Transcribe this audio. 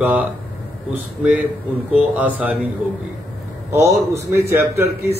उसमें उनको आसानी होगी और उसमें चैप्टर की।